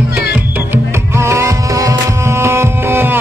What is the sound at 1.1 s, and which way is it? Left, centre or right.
Music, centre.